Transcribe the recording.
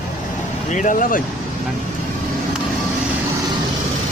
नहीं डालना भाई।